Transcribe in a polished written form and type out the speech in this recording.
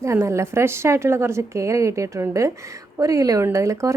നല്ല ഫ്രഷ് ആയിട്ടുള്ള കുറച്ച് കേര കിട്ടിയിട്ടുണ്ട്. 1 കിലോ ഉണ്ട്. അതിൽ.